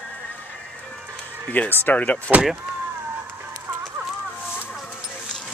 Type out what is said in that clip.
We get it started up for you.